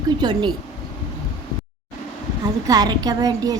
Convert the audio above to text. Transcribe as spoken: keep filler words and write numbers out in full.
சொன்னேன். அதுக்கு அரைக்க வேண்டிய.